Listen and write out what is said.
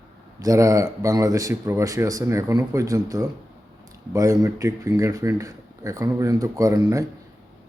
যারা বাংলাদেশি প্রবাসী আছেন, এখনও পর্যন্ত বায়োমেট্রিক ফিঙ্গারপ্রিন্ট এখনও পর্যন্ত করেন নাই।